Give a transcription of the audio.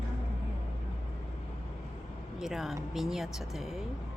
이런 미니어처들.